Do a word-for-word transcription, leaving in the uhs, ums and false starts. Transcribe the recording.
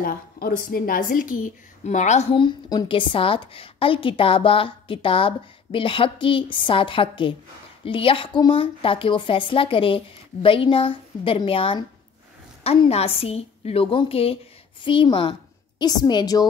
और उसने नाजिल की, माअहुम उनके साथ, अल किताबा किताब, बिल हक़ की साथ हक़ के, लियहकुमा ताकि वो फ़ैसला करे, बैना दरमियान, अन्नासी लोगों के, फ़ीमा इसमें जो।